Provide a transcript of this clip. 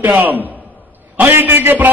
ఐటీకి.